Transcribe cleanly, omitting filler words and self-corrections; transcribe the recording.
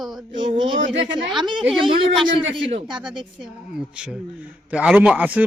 ও দেখে নাই? এই যে আমি দেখি নাই, পাশের বাড়ির মনোরঞ্জন দেখছিল। দাদা দেখছে ওরা। আচ্ছা, তো আরো আছে।